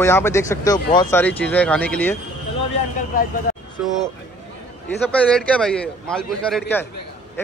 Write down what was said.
तो यहाँ पे देख सकते हो बहुत सारी चीज़ें हैं खाने के लिए। चलो अभी अंकल प्राइस बता। सो ये सब का रेट क्या है भाई? ये मालपुए का रेट क्या है?